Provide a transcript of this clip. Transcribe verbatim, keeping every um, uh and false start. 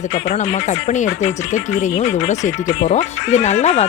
அதுக்கப்புறம் நம்ம கட் பண்ணி எடுத்து வச்சுருக்க கீரையும் இது கூட சேர்த்திக்க போகிறோம். இது நல்லா.